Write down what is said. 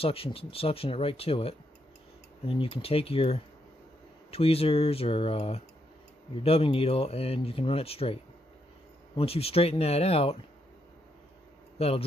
Suction it right to it, and then you can take your tweezers or your dubbing needle and you can run it straight. Once you've straightened that out, that'll